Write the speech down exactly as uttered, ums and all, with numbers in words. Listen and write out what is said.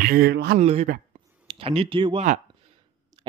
เฮลั่นเลยแบบ ชนิดที่ว่า